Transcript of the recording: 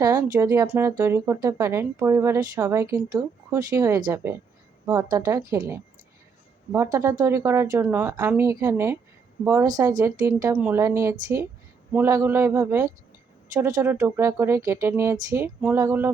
যদি আপনারা তৈরি করতে পারেন, পরিবারের সবাই কিন্তু খুশি হয়ে যাবে ভর্তাটা খেলে। ভর্তাটা তৈরি করার জন্য আমি এখানে বড় সাইজের 3টা মূলা নিয়েছি। মূলাগুলো এভাবে ছোট ছোট টুকরা করে কেটে নিয়েছি। মূলাগুলো।